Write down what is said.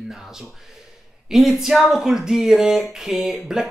Naso. Iniziamo col dire che Black